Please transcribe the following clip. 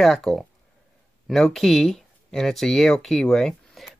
Shackle. No key, and it's a Yale keyway.